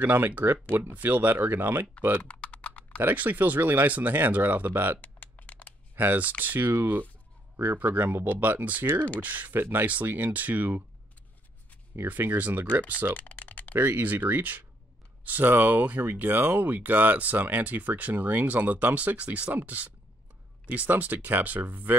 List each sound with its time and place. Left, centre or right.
0.0 s speech: right
2.2 s typing: centre
3.0 s speech: right
5.0 s typing: centre
5.9 s speech: right
11.9 s speech: right
13.2 s typing: centre
13.7 s speech: right